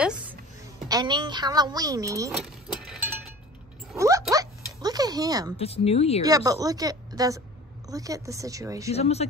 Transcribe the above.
This ending Halloweeny. What? What? Look at him. It's New Year's. Yeah, but look at this. Look at the situation. He's almost like